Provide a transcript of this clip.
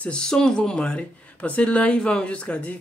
Ce sont vos maris. Parce que là, ils vont jusqu'à dire.